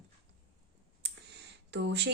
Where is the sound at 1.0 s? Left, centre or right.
Right.